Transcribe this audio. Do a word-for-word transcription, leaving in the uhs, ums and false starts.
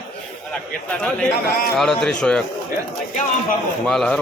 સાડત્રીસો એક. માલ હારો.